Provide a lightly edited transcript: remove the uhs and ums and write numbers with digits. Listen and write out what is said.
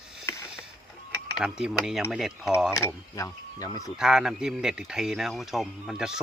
น้ำจิ้มวันนี้ยังไม่เด็ดพอครับผม ยังไม่สุด ถ้าน้ำจิ้มเด็ดอีกทีนะคุณผู้ชมมันจะ